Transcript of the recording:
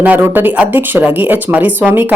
Rotary ಅಧ್ಯಕ್ಷರಾಗಿ H Mariswamy.